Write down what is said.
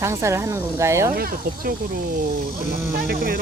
장사를 하는 건가요? 아무래도 법적으로 좀 세금.